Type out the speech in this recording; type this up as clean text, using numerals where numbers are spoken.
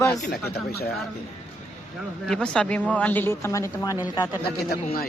Akin, nakita ko isa akin. Di ba sabi mo, ang liliit naman itong mga nail cutter na binili Nakita ko nga.